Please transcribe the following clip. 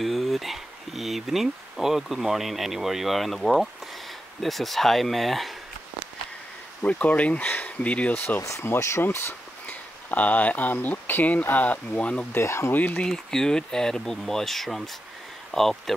Good evening or good morning anywhere you are in the world. This is Jaime recording videos of mushrooms. I am looking at one of the really good edible mushrooms of the